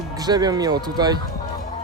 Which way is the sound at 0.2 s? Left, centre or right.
Centre.